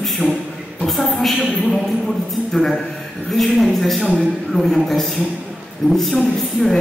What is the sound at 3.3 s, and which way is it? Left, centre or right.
A woman's voice, centre.